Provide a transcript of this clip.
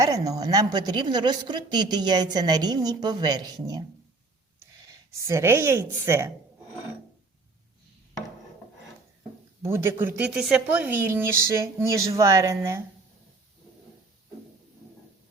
Вареного нам потрібно розкрутити яйця на рівній поверхні. Сире яйце буде крутитися повільніше, ніж варене.